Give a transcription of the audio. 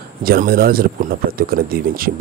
జన్మదినాలు జరుపుకున్న ప్రతి ఒక్కరిని దీవించి.